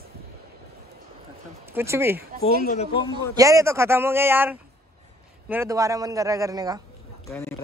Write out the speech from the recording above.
कुछ भी यार, ये तो खत्म हो गया यार, मेरा दोबारा मन कर रहा है करने का।